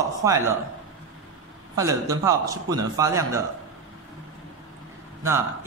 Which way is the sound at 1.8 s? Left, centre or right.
Centre.